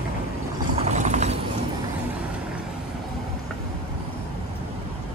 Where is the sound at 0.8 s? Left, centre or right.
Centre.